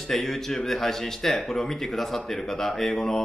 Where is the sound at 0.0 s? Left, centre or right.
Centre.